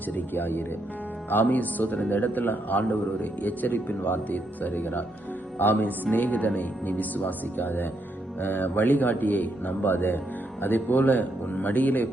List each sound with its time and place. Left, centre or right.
0.1 s a man's voice: left
6.2 s a man's voice: left